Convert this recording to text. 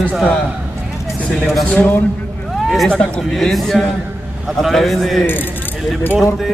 Esta celebración, esta convivencia a través del deporte.